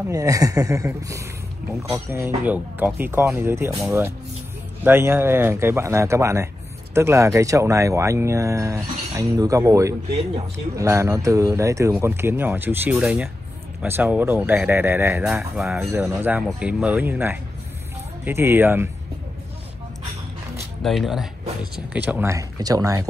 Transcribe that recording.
Muốn có cái kiểu có khi con thì giới thiệu mọi người. Đây nhá, đây là cái bạn là các bạn này, tức là cái chậu này của anh núi Cao Bồi là nó từ đấy, từ một con kiến nhỏ chiếu siêu đây nhá, và sau bắt đầu đẻ đẻ đẻ đẻ ra và bây giờ nó ra một cái mớ như này. Thế thì đây nữa này, cái chậu này.